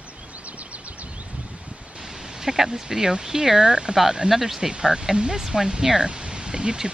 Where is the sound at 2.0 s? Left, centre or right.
Centre.